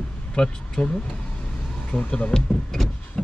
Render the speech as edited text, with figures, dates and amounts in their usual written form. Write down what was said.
Clutch छोड़ दो, छोड़ के दबाओ।